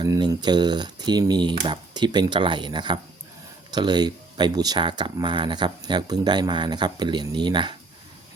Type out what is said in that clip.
วันหนึ่งเจอที่มีแบบที่เป็นกระไหลนะครับ ก็เลยไปบูชากลับมานะครับเพิ่งได้มานะครับ เป็นเหรียญนี้นะ